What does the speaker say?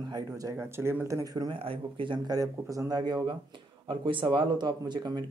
Hide हो जाएगा। चलिए मिलते हैं नेक्स्ट वीडियो में। I hope की जानकारी आपको पसंद आ गया होगा और कोई सवाल हो तो आप मुझे कमेंट।